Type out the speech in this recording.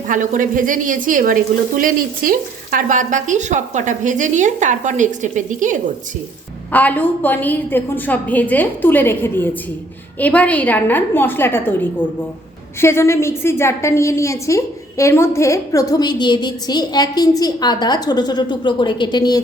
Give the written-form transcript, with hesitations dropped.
ভালো করে ভেজে নিয়েছি, এবার এগুলো তুলে নিচ্ছি। আর বাদ বাকি সব কটা ভেজে নিয়ে তারপর নেক্সট স্টেপের দিকে এগোচ্ছি। আলু পনির দেখুন সব ভেজে তুলে রেখে দিয়েছি। এবার এই রান্নার মশলাটা তৈরি করব। সেজন্য মিক্সির জারটা নিয়ে নিয়েছি। এর মধ্যে প্রথমেই দিয়ে দিচ্ছি 1 ইঞ্চি আদা ছোট ছোট টুকরো করে কেটে নিয়ে।